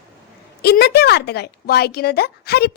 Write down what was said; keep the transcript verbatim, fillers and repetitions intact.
ഇന്നത്തെ വാർത്തകൾ വായിക്കുന്നത് ഹരി.